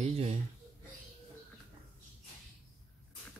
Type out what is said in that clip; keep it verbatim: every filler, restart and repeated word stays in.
Rồi.